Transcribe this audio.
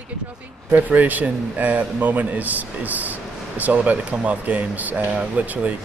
Preparation at the moment is it's all about the Commonwealth Games. I've literally